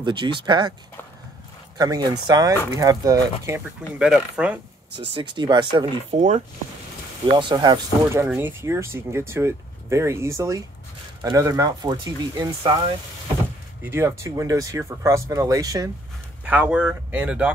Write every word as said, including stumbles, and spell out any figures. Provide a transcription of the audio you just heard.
The juice pack. Coming inside, we have the Camper Queen bed up front. It's a sixty by seventy-four. We also have storage underneath here so you can get to it very easily. Another mount for T V inside. You do have two windows here for cross ventilation, power, and a dock.